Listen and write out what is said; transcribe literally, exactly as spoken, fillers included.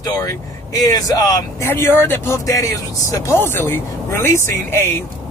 Story is, um, have you heard that Puff Daddy is supposedly releasing a